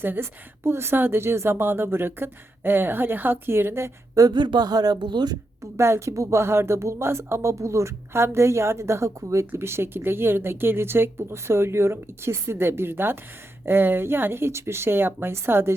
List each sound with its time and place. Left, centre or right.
0.0 s speech: right
4.3 s speech: right
5.7 s speech: right